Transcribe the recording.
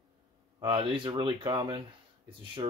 These are really common. It's a sure